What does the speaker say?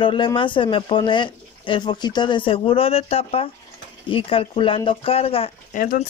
Problema se me pone el foquito de seguro de etapa y calculando carga. Entonces.